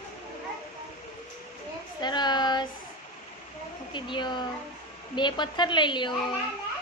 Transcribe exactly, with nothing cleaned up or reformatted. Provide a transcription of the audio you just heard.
સરસ, મૂકી દ્યો. બે પથ્થર લઈ લ્યો.